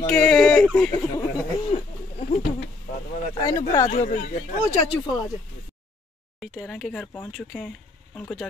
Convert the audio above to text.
के इन्हें भरा दियो भाई। ओ चाचू फवाज। ताहिरा के घर पहुंच चुके हैं, उनको जाकर।